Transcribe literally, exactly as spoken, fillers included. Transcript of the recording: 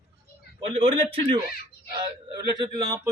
ഒരു- ഒരു ലക്ഷം രൂപ, ആ, ഒരു ലക്ഷത്തി നാൽപ്പത്.